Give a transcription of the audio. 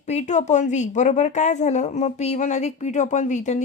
P2 upon V बरोबर काय झालं मग? P1 अधिक P2 upon V. त्यांनी.